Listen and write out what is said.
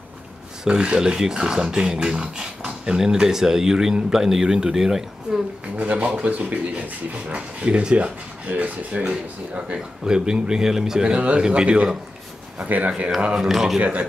So he's allergic to something again. And then there's a urine, blood in the urine today, right? Mm. The mouth open so big you can see from now. You can see ah? Yes, you can see. Okay. Okay, bring here, let me see. Okay, no, I can video. Okay. No, okay.